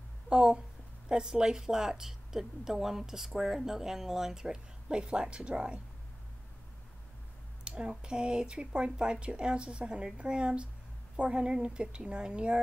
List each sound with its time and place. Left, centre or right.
0.3 s speech: centre
7.6 s speech: centre